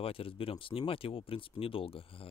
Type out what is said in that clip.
Давайте разберем. Снимать его, в принципе, недолго.